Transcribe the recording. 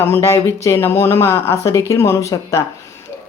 चामुंडाय विच्चे नमो नमः असं देखील म्हणू शकता.